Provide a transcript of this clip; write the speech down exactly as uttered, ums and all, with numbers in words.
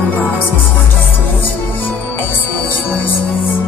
Bars is your destination. Excellent choice.